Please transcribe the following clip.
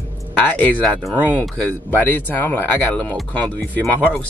I exit out the room because by this time, I'm like, I got a little more comfortable, you feel? My heart was